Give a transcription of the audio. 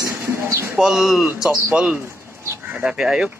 चप्पल चप्पल। Eda phe आयो।